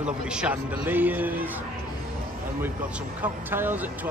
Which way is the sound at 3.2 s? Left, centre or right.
Centre.